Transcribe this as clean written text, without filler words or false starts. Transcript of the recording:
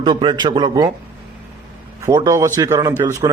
YouTube ప్రేక్షకులకు photo వశీకరణం తెలుసుకునే.